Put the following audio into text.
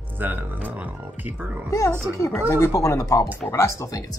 Is that a little keeper? Yeah, that's a keeper. I mean, we put one in the pile before, but I still think it's